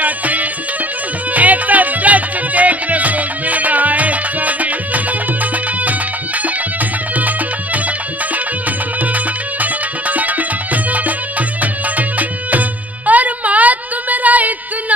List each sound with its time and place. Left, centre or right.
0.0 s music: right
7.2 s music: right
9.1 s music: right
12.2 s music: right